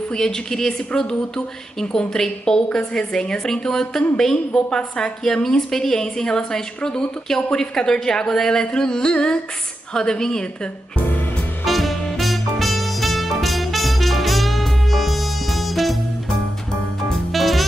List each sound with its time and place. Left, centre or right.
0.1 s speech: centre
11.0 s music: left
11.6 s music: centre
17.3 s music: centre